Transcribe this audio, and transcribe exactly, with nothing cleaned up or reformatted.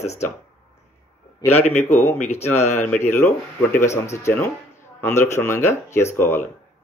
System. ఇలాంటి మీకు మీకు ఇచ్చిన మెటీరియల్లో twenty five sums ఇచ్చాను, అందరూ క్షుణ్ణంగా చేసుకోవాలి.